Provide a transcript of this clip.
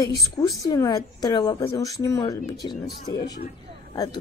Искусственная трава, потому что не может быть настоящей. А тут